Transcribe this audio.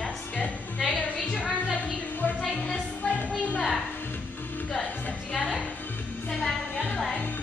Yes, good. Now you're going to reach your arms up, keep your core tight, and a slight lean back. Good. Step together. Step back on the other leg.